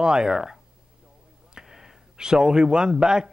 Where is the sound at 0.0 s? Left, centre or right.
Right.